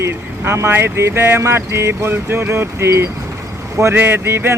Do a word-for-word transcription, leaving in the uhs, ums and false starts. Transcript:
আমায় দিবে মাটি বলছো রুটি করে দিবেন।